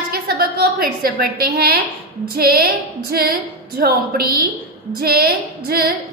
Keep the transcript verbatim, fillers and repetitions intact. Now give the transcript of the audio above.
आज के सबक को फिर से पढ़ते हैं। झे झ झोंपड़ी, झे झ।